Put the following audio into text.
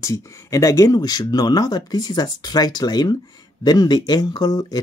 And again, we should know now that this is a straight line, then the angle